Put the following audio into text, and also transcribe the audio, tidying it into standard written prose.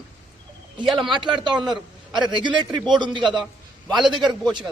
ఇవాళ మాట్లాడుతూ ఉన్నారు, అరే రెగ్యులేటరీ బోర్డు ఉంది కదా, వాళ్ళ దగ్గరకు పోవచ్చు కదా.